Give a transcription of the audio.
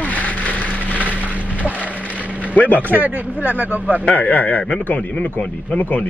Way back. Can't do it. I feel like I go vomit. All right, all right, all right. Let me count it. Let me count it. Let me count it.